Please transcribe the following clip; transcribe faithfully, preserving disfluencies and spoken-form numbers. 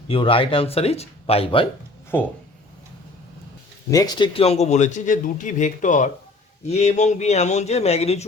Your right answer is pi by four. Next একটি অঙ্ক বলেছি যে দুটি ভেক্টর এ এবং বি এমন যে ম্যাগনিচিউড।